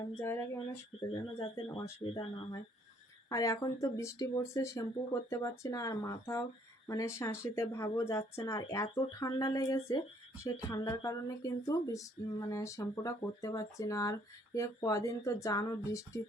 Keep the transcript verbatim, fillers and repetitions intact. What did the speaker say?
যাওয়ার আগে মানে শুতে যেন যাতে অসুবিধা না হয়। আর এখন তো বৃষ্টি পড়ছে, শ্যাম্পু করতে পারছি না, আর মাথাও মানে শাঁসিতে ভাবও যাচ্ছে না, আর এত ঠান্ডা লেগেছে, সে ঠান্ডার কারণে কিন্তু মানে শ্যাম্পুটা করতে পারছি না। আর এ কদিন তো জানো বৃষ্টি।